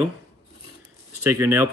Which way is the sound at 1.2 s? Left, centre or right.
Centre.